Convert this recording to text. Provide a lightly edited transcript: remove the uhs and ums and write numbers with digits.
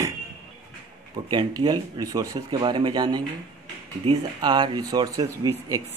Potential resources के बारे में जानेंगे। These are resources which